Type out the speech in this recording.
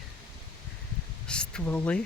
Стволи.